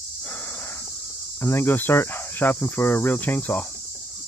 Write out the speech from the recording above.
And then go start shopping for a real chainsaw.